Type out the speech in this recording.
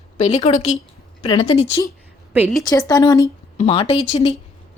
పెళ్లి కొడుక్కి ప్రణతనిచ్చి పెళ్లి చేస్తాను అని మాట ఇచ్చింది.